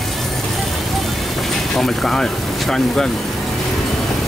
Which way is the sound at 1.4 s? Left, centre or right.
Centre.